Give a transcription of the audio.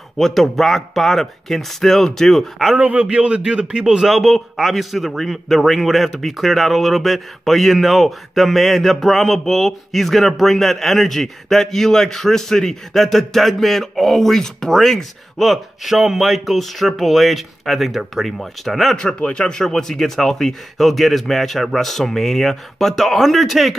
What the Rock Bottom can still do. I don't know if he'll be able to do the people's elbow. Obviously, the ring would have to be cleared out a little bit. But you know, the man, the Brahma Bull, he's going to bring that energy, that electricity that the dead man always brings. Look, Shawn Michaels, Triple H, I think they're pretty much done. Not Triple H. I'm sure once he gets healthy, he'll get his match at WrestleMania. But The Undertaker,